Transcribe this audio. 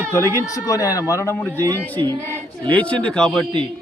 తొలగించుకొని ఆయన మరణమును జయించి లేచిండు కాబట్టి.